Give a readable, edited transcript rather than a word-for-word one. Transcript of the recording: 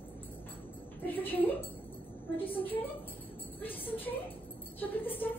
Ready for training? Want to do some training? Want to do some training? Should I put this down?